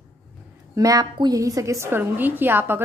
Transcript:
मैं आपको यही सजेस्ट करूंगी कि आप अगर